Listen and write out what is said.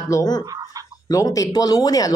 หลงติดตัวรู้เนี่ย